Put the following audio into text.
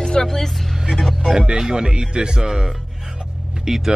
Store, please. And then you want to eat this, eat the.